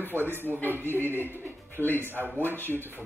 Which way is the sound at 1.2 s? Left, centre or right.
Left.